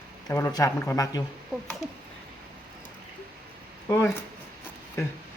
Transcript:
แต่ว่ารสชาติมันข่อยมักอยู่ โอ้ย เออ